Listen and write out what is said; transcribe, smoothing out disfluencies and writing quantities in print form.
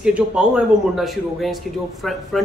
इसके जो पाँव हैं वो मुड़ना शुरू हो गए हैं, इसके जो फ्रंट।